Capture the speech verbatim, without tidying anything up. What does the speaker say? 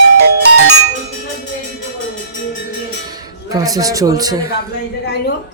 Process চলছে।